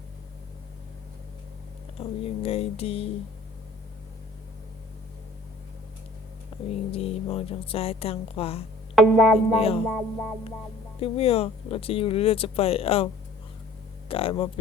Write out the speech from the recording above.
เอายังไงดี เอายังดี มองทางซ้ายทางขวา นึกไม่ออก นึกไม่ออก เราจะอยู่หรือเราจะไป เอ้า กลายมาเป็น